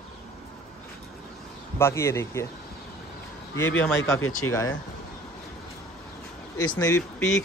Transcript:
बाकी ये देखिए, ये भी हमारी काफ़ी अच्छी गाय है, इसने भी पीक।